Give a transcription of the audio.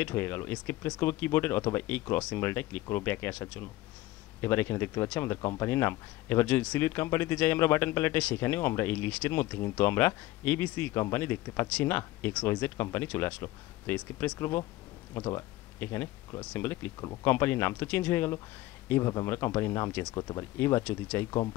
হয়ে গেল। Escape press করবো কিবোর্ডের, অথবা এই ক্রস সিম্বলটায় ক্লিক করবো ব্যাকে আসার জন্য। এবার এখানে দেখতে পাচ্ছি আমাদের কোম্পানির নাম। এবার যদি সিলেক্ট কোম্পানিতে যাই আমরা বাটন প্যালেটে, সেখানেও আমরা এই লিস্টের মধ্যে কিন্তু আমরা ABC company দেখতে পাচ্ছি না, XYZ company চলে আসলো। তো এসকেপ প্রেস করবো অথবা এখানে ক্রস সিম্বলে ক্লিক করবো, কোম্পানির নাম তো চেঞ্জ হয়ে গেল। এইভাবে আমরা কোম্পানির নাম চেঞ্জ করতে পারি। এবার যদি চাই।